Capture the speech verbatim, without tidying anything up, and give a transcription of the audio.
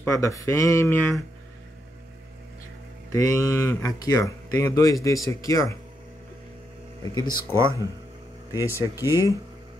Espada fêmea. Tem aqui, ó. Tenho dois desse aqui, ó. É que eles correm. Tem esse aqui.